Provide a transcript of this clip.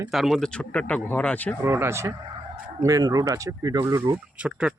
তার মধ্যে ছোট্ট একটা ঘর আছে, রোড আছে, মেন রোড আছে, পিডব্লিউ রোড, ছোট্ট।